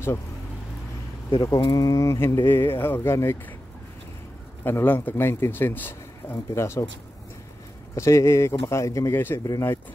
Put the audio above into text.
Pero kung hindi organic, ano lang, tag 19 cents ang piraso. Kasi kumakain kami, guys, every night.